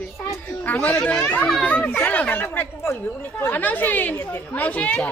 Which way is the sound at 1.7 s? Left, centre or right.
Left.